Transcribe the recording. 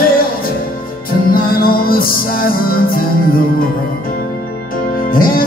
Tonight all the silence in the world.